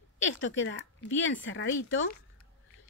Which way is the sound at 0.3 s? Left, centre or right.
Left.